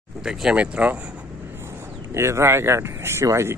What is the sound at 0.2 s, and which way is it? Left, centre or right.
Speech, centre.